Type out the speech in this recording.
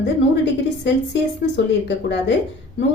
100 degree செல்சியஸ்னு சொல்லியிருக்க கூடாது. 100.